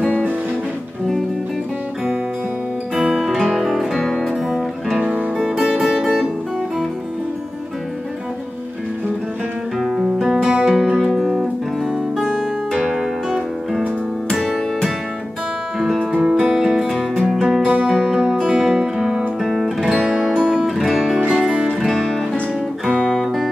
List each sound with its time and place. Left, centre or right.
3.0 s music: centre
5.0 s music: right
9.8 s music: right
10.6 s music: centre
14.3 s music: centre
16.8 s music: centre
17.8 s music: centre
18.6 s guitar: centre
19.4 s music: centre
19.9 s music: right
20.2 s guitar: centre
20.6 s music: centre
21.3 s music: centre
21.6 s music: centre